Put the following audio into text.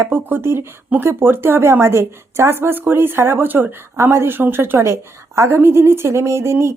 ব্যাপক ক্ষতির মুখে পড়তে হবে আমাদের। চাষবাস করেই সারা বছর আমাদের সংসার চলে। আগামী দিনে ছেলে মেয়েদের নিয়ে।